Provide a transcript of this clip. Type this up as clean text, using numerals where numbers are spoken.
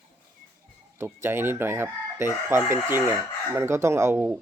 ตกใจนิดหน่อยครับ แต่ความเป็นจริงอ่ะมันก็ต้องเอา